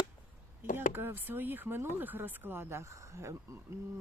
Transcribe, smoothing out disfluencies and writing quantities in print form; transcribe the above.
Як в своїх минулих розкладах.